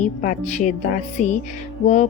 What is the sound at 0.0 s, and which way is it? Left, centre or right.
A woman's voice, centre.